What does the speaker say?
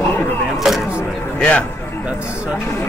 The Vampire Slayer. Yeah. That's such a